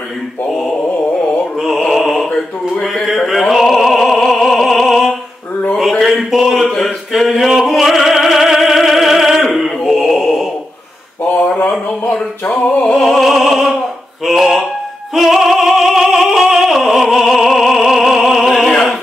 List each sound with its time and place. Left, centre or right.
0.5 s mantra: centre
1.8 s music: centre
3.3 s opera: centre
5.8 s a sound: centre
6.7 s music: centre
11.2 s a sound: left
12.1 s music: left
12.9 s opera: centre
14.2 s a sound: centre
15.1 s opera: centre